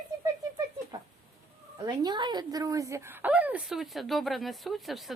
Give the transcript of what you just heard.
Тіпа, тіпа, тіпа. Линяють, друзі, але несуться, добре несуться, все.